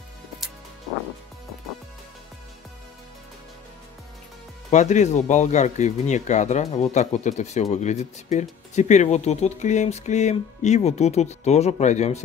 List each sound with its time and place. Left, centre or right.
4.6 s speech: left